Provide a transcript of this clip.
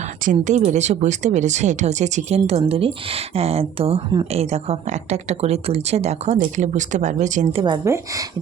চিনতেই পেরেছো, বুঝতে পেরেছো, এটা হচ্ছে চিকেন তন্দুরি। তো এই দেখো একটা একটা করে তুলছে, দেখো দেখলে বুঝতে পারবে, চিনতে পারবে।